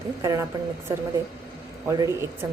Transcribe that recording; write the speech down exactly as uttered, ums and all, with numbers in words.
कारण आपण मिक्सरमध्ये ऑलरेडी एक चमचा.